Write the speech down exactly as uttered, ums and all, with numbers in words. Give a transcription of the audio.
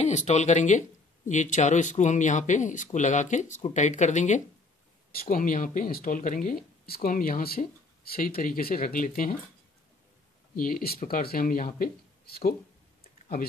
Install करेंगे। ये चारों स्क्रू हम यहाँ पे इसको लगा के इसको टाइट कर देंगे। इसको हम यहाँ पे इंस्टॉल करेंगे। इसको हम यहाँ से सही तरीके से रख लेते हैं। ये इस प्रकार से हम यहाँ पे इसको अब।